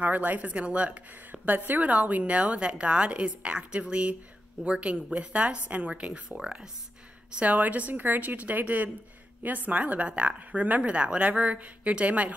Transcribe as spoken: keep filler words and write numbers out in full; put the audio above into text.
How our life is gonna look. But through it all, we know that God is actively working with us and working for us. So I just encourage you today to you know, smile about that. Remember that whatever your day might